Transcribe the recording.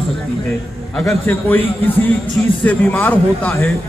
सकती है। अगरचे कोई किसी चीज से बीमार होता है।